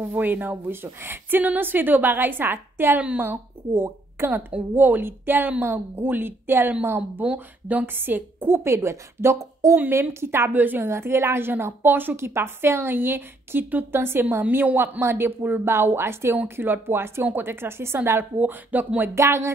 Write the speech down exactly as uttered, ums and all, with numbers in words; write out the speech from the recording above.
Voye nan bouch ou. Ti Nounous Fedro, bagay sa tèlman kwokant, wow, li tèlman gou, li tèlman bon, donk se koupe dwèt. Donk ou menm ki ta bezwen rantre lajan nan pòch ou, ki pa fè anyen, ki tout tan se manmi ou ap mande pou l ba ou achte yon kilòt pou achte yon kotèks, achte sandal pou ou, donk mwen garanti.